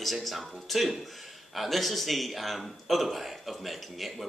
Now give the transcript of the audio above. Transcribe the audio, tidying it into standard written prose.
Is example 2. This is the other way of making it, where